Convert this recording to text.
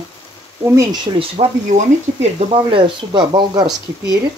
Уменьшились в объеме. Теперь добавляю сюда болгарский перец.